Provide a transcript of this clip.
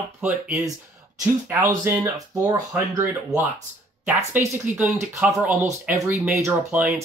Output is 2,400 watts. That's basically going to cover almost every major appliance.